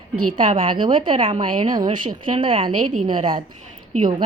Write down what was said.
गीता भागवत रामायण शिक्षण झाले दिनरात. योगा.